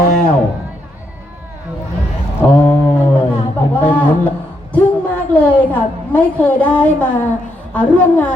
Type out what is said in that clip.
ว โอ้ย บอกว่า ไปหมุน ทึ่งมากเลยค่ะ ไม่เคยได้มาร่วมงาน